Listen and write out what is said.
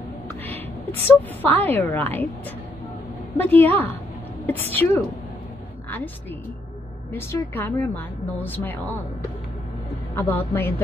It's so funny, right? But yeah, it's true. Honestly, Mr. Cameraman knows my all about my.